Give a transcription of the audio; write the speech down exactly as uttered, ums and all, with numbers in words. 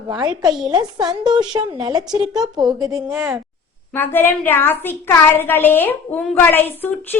வாழ்க்கையில சந்தோஷம் நிலைச்சிருக்க போகுதுங்க. மகரம் ராசிக்காரர்களே, உங்களை சுற்றி.